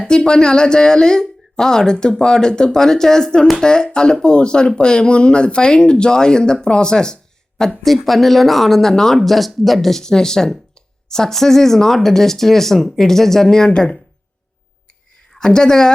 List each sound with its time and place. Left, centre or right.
0.0 s speech: left
7.8 s speech: centre
10.0 s speech: centre
15.4 s speech: centre